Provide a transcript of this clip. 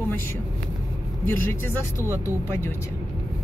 Помощью. Держите за стул, а то упадете.